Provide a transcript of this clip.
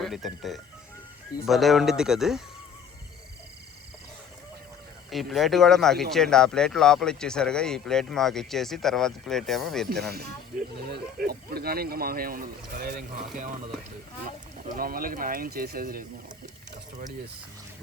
తింటే భలే ఉండిద్ది కదా. ఈ ప్లేట్ కూడా మాకు ఇచ్చేయండి. ఆ ప్లేట్ లోపల ఇచ్చేసారుగా, ఈ ప్లేట్ మాకు ఇచ్చేసి తర్వాత ప్లేట్ ఏమో మీరు తినండి. అప్పుడు కానీ ఇంకా మాకేం ఉండదు. లేదు, ఇంకా మాకేం ఉండదు అప్పుడు. 200కి న్యాయం చేసేది లేదు. కష్టపడి చేస్తున్నాం.